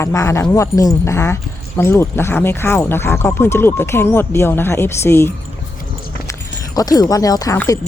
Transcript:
านมานะงวดหนึ่งนะคะ มันหลุดนะคะไม่เข้านะคะ ก็เพิ่งจะหลุดไปแค่งวดเดียวนะคะ FC ก็ถือว่าแนวทางติด